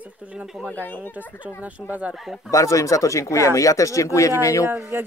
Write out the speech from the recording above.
Którzy nam pomagają, uczestniczą w naszym bazarku. Bardzo im za to dziękujemy. Tak. Ja też dziękuję w imieniu. Ja.